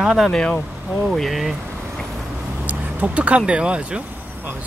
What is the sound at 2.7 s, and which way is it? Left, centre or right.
Speech, right.